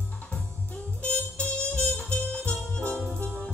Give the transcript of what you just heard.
(no speech)